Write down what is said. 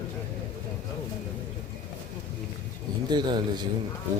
힘들다는데 지금.